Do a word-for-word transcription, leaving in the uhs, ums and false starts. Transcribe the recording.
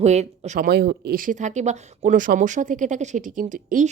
হয়ে সময় এসে থাকে বা কোনো সমস্যা থেকে থাকে, সেটি কিন্তু এই।